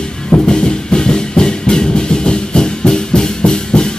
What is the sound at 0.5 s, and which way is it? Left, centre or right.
Music, left.